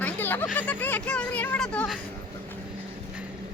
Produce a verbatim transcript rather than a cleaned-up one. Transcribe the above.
ಹಂಗೆಲ್ಲ ಯಾಕೆ ಹೋದ್ರೆ ಏನ್ ಮಾಡೋದು?